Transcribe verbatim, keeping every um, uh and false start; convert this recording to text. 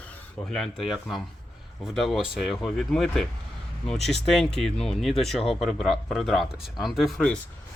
Погляньте, як нам вдалося його відмити. Ну, чистенький, ну, ні до чого прибра- придратись. Антифриз.